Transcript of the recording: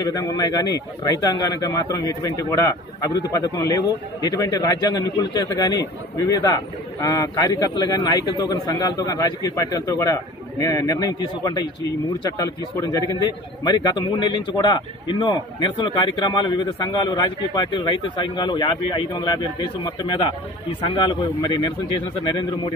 విధంగా ఉన్నాయి. కానీ రైతాంగానికి మాత్రం ఎటువంటి కూడా అభివృద్ధి పథకం లేవు. ఎటువంటి రాజ్యాంగ నిపుణుల చేత కానీ వివిధ కార్యకర్తలు కానీ నాయకులతో కానీ సంఘాలతో కానీ రాజకీయ పార్టీలతో కూడా నిర్ణయం తీసుకోకుండా ఈ మూడు చట్టాలు తీసుకోవడం జరిగింది. మరి గత 3 నెలల నుంచి కూడా ఎన్నో నిరసన కార్యక్రమాలు వివిధ సంఘాలు, రాజకీయ పార్టీలు, రైతు సంఘాలు 550 దేశం మొత్తం మీద ఈ సంఘాలకు మరి నిరసన చేసిన సార్ నరేంద్ర మోడీ.